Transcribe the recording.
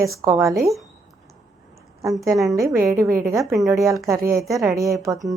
వేసుకోవాలి. అంతేనండి, వేడి వేడిగా పిండొడియాల కర్రీ అయితే రెడీ అయిపోతుంది.